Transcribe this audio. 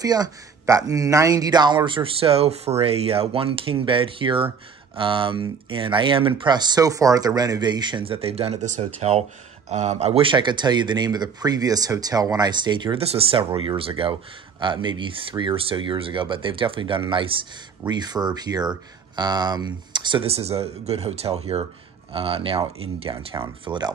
About $90 or so for a one king bed here. And I am impressed so far at the renovations that they've done at this hotel. I wish I could tell you the name of the previous hotel when I stayed here. This was several years ago, maybe 3 or so years ago, but they've definitely done a nice refurb here. So this is a good hotel here now in downtown Philadelphia.